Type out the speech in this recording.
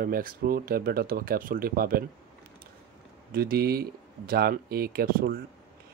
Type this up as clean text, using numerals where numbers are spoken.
Max pro tablet অথবা ক্যাপসুলটি পাবেন। যদি যান এই ক্যাপসুল।